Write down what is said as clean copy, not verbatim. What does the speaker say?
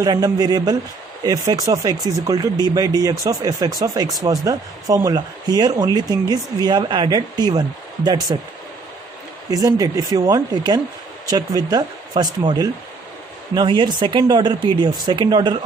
Random variable fx of x is equal to d by dx of fx of x was the formula. Here only thing is we have added t1, that's it, isn't it? If you want, you can check with the first model. Now here second order PDF, second order.